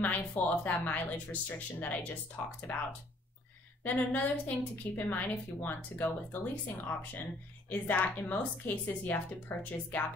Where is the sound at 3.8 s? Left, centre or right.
Centre.